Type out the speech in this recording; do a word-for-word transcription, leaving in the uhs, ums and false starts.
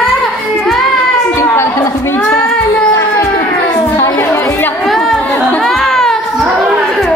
Hindi pala na-video. Sayang yung iyak.